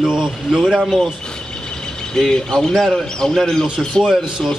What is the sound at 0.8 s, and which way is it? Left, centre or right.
Speech, centre.